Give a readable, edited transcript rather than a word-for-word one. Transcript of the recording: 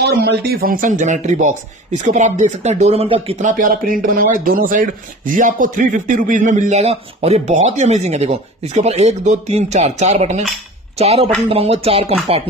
और multi function geometry box, इसके ऊपर आप देख सकते हैं डोरेमोन का कितना प्यारा प्रिंट बना हुआ है दोनों साइड। ये आपको 350 रुपीज में मिल जाएगा और ये बहुत ही अमेजिंग है। देखो इसके ऊपर 1 2 3 4, चार बटन है, चारों बटन दबाऊंगा, चार कंपार्टमेंट।